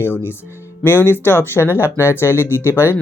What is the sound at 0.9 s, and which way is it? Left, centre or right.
Speech, left.